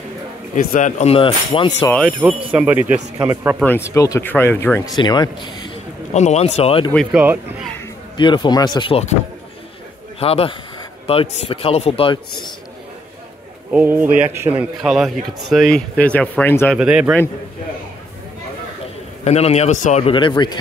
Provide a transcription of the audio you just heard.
Is that on the one side, whoops, somebody just come a cropper and spilt a tray of drinks. Anyway, on the one side, we've got beautiful Marsaxlokk harbour, boats, the colourful boats, all the action and colour you could see. There's our friends over there, Bren. And then on the other side, we've got every